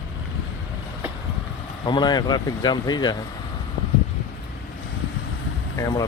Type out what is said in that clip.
હમણાં અહીંયા traffic jam થઈ જશે. હમણાં.